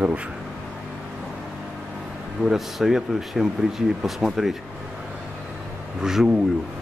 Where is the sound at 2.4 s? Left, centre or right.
Centre.